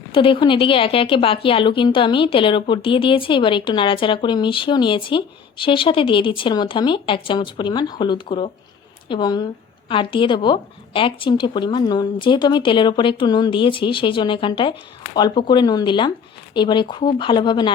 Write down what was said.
তো দেখুন, এদিকে একে একে বাকি আলু কিন্তু আমি তেলের ওপর দিয়ে দিয়েছি। এবার একটু নাড়াচাড়া করে মিশিয়েও নিয়েছি। সেই সাথে দিয়ে দিচ্ছি এর মধ্যে আমি 1 চামচ পরিমাণ হলুদ গুঁড়ো এবং আর দিয়ে দেবো 1 চিমটে পরিমাণ নুন। যেহেতু আমি তেলের ওপরে একটু নুন দিয়েছি সেই জন্য এখানটায় অল্প করে নুন দিলাম। এবারে খুব ভালোভাবে।